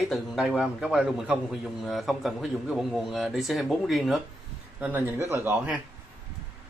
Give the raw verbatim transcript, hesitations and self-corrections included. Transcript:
Từ đây qua mình cấp qua đây luôn, mình không phải dùng, không cần phải dùng cái bộ nguồn đê xê hai bốn riêng nữa, nên là nhìn rất là gọn ha.